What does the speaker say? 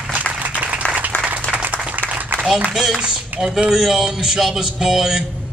On bass, our very own Shabbos Goy,